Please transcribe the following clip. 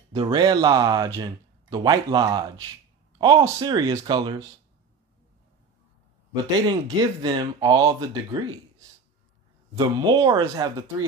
The Red Lodge and the White Lodge. All Sirius colors. But they didn't give them all the degrees. The Moors have the three.